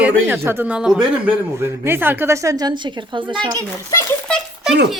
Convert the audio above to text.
Yedim ya, tadını alamam. O benim, o benim. Neyse arkadaşların canı çeker, fazla şey yapmıyoruz. Şunu.